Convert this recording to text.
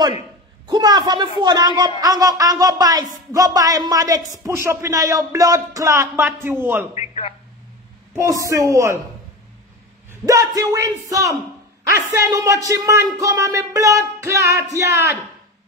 Come off of mi phone and go buy Maddox push up inna yuh bloodclaat batty hole. Pussy hole. Dirty Winsome. I send how much man come a mi bloodclaat yard.